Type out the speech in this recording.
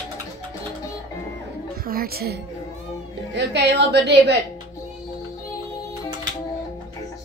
Hard. Okay, love David.